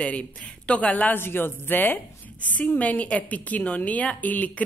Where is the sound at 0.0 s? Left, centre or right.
Left.